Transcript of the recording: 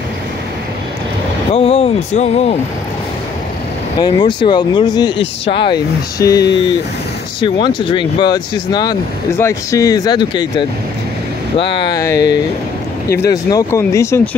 Vamos, vamos, Murci, vamos, vamos. And Murci, well, Murci is shy. She wants to drink, but she's not. It's like she is educated. Like, if there's no condition to